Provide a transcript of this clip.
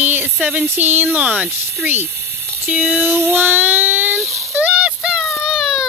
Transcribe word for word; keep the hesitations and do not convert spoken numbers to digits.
seventeen, launch. Three, two, one, blast off!